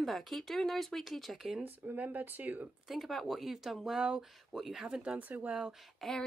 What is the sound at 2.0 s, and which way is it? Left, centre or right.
Speech, right.